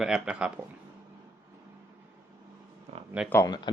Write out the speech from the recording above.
แอปนะครับผม ในกล่อง